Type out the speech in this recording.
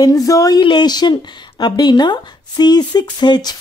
பென்சாயிலேஷன் அப்படின்னா C6H5.